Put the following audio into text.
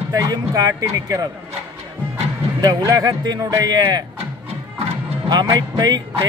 காட்டி நிற்கிறது. இந்த உலகத்தினுடைய அமைப்பை.